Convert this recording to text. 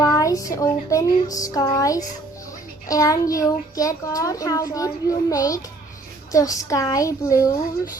Wide open skies and you get God, how did you make the sky blue?